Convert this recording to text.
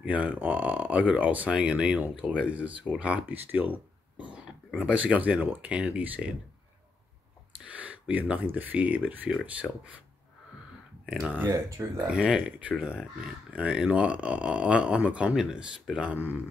You know, I was saying, and Ian will talk about this, it's called Heart Be Still. And it basically comes down to what Kennedy said. We have nothing to fear but fear itself. And yeah, true that. Yeah, true to that, man. And I'm a communist, but